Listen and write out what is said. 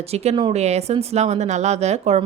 சிக்கனுடைய எசன்ஸ்லாம் வந்து நல்லா அதை குழம்பு.